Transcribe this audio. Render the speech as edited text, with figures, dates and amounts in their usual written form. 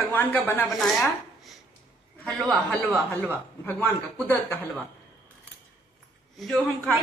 भगवान का बना बनाया हलवा, हलवा, हलवा, भगवान का कुदरत का हलवा जो हम खा।